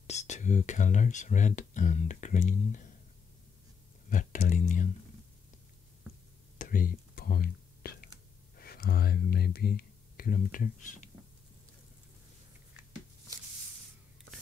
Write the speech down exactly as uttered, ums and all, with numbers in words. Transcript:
It's two colors, red and green. Värtalinjen, three point five maybe kilometers.